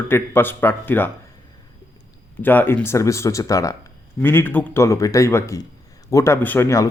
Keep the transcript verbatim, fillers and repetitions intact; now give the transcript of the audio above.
TET pass প্রার্থীরা যা in service রয়েছে তারা। মিনিট বুক তলব, এটাই বা কী? গোটা বিষয় নিয়ে আলোচনা।